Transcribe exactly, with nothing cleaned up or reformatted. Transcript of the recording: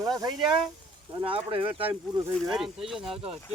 થઈ ગયા અને આપણે હવે ટાઈમ પૂરો થઈ ગયો. થઈ ગયો ને હવે તો.